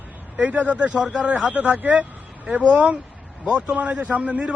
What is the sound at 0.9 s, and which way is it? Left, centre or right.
Speech, right.